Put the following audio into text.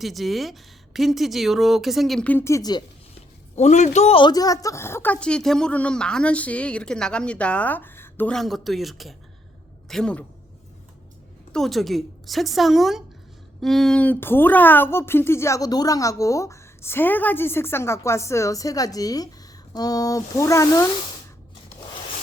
빈티지 요렇게 생긴 빈티지. 오늘도 어제와 똑같이 대무로는 10,000원씩 이렇게 나갑니다. 노란 것도 이렇게 대무로. 또 저기 색상은 보라하고 빈티지하고 노랑하고 세 가지 색상 갖고 왔어요. 세 가지. 보라는.